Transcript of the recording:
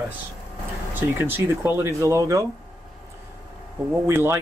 So you can see the quality of the logo. But what we like